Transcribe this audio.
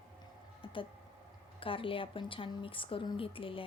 आता कारले आपण छान मिक्स करून घेतलेले.